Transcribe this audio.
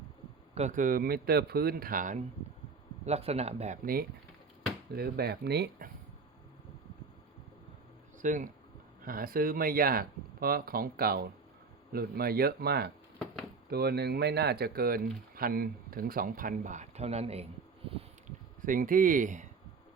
ก็คือมิเตอร์พื้นฐาน ลักษณะแบบนี้ หรือแบบนี้ ซึ่ง หาซื้อไม่ยากเพราะของเก่า หลุดมาเยอะมาก ตัวหนึ่งไม่น่าจะเกิน1,000ถึง2,000 บาทเท่านั้นเอง สิ่งที่